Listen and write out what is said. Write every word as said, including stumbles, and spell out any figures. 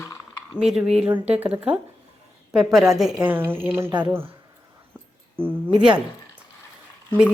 మీరు వీలుంటే కనుక పెప్పర్, అదే ఏమంటారు, మిరియాలు. మిరి.